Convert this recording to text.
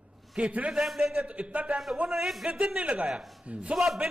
कि इतने टाइम लेंगे तो इतना टाइम, उन्होंने एक दिन नहीं लगाया। सुबह बिल।